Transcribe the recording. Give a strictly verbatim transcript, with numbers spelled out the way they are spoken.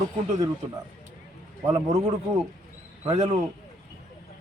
మురుక్కుంటూ తిరుగుతున్నారు. వాళ్ళ మురుగుడుకు ప్రజలు.